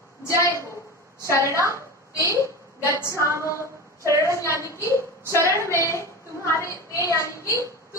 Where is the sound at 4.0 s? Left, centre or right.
Right.